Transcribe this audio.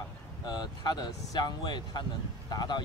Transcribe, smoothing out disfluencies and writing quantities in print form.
它的香味它能达到。